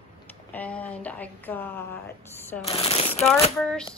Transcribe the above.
And I got some Starburst.